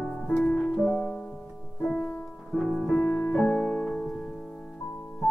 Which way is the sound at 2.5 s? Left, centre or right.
Centre.